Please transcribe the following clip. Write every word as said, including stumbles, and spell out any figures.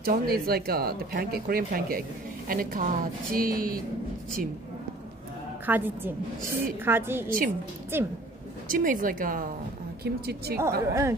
전 is like uh, the pancake, Korean pancake, and 가지찜. 가지찜. 치, 가지 is 찜. 찜. 찜 is like a, a kimchi 찜. 어, 응.